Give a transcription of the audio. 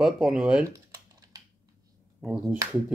Pas pour Noël. Bon, je me suis fait